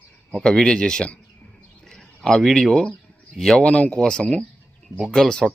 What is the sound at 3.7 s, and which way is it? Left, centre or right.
Speech, left.